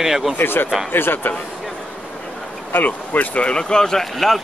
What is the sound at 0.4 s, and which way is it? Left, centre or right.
Speech, left.